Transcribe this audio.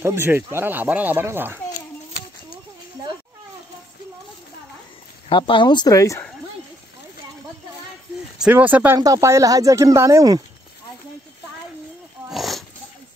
Todo jeito, bora lá, bora lá, bora lá. Rapaz, uns 3. Se você perguntar pra ele, ele vai dizer que não dá nenhum. A gente tá indo, ó.